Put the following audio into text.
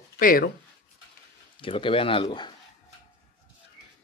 Pero quiero que vean algo.